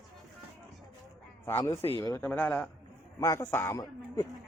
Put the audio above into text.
สามหรือสี่ไม่รู้จำไม่ได้แล้ว มากก็สามอ่ะ